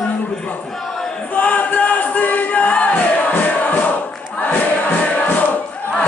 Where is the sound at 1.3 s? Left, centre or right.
Left.